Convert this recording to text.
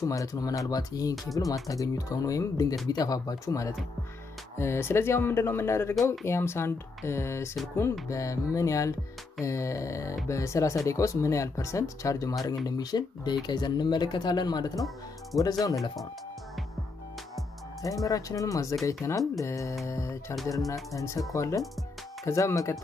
ማለት ነው። ምናልባት ይህን ኬብል ማታገኙት ከሆነ ወይም ድንገት ቢጠፋባችሁ ማለት ነው። ስለዚህ አሁን ምንድነው የምናደርገው? A51 ስልኩን በምን ያህል በ30 ደቂቃ ውስጥ ምን ያህል percent charge ማድረግ እንደሚችል ደቂቃ ይዘን እንመለከታለን ማለት ነው። ወደዛው እንለፋው። Timer ኣችንንም አዘጋጅተናል። ቻርጀር እንሰካዋለን። ከዛ መቀጠል።